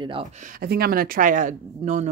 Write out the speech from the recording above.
It out. I think I'm going to try a no.